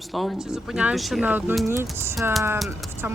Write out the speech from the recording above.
Словом, Зупиняємося на одну ніч в цьому.